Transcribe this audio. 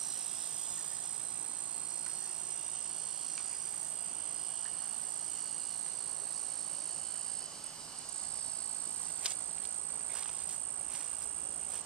(no speech)